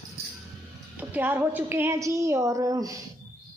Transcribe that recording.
तो तैयार हो चुके हैं जी और।